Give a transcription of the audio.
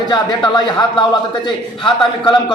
देठालाही हात लावला तर त्याचे हात आम्ही कलम.